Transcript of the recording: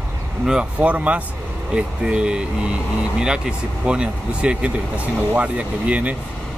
Nuevas formas, y mirá que se pone, inclusive hay gente que está haciendo guardia, que viene.